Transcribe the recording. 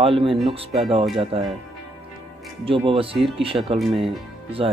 में नुक्स पैदा हो जाता है जो बवासीर की शक्ल में ज़ाहिर।